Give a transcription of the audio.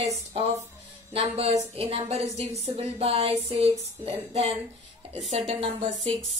Test of numbers. A number is divisible by 6, then a certain number 6.